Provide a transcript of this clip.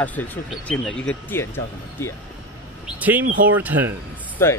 随处可见的一个店叫什么店？ Tim Hortons。对。